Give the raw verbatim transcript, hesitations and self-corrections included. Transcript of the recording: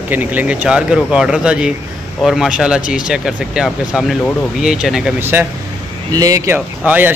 के निकलेंगे। चार घरों का ऑर्डर था जी और माशाल्लाह चीज़ चेक कर सकते हैं, आपके सामने लोड हो गई है। चने का मिस्सा है, ले के आओ। आ यार।